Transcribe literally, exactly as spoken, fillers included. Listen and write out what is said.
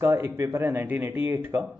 का एक पेपर है nineteen eighty eight का।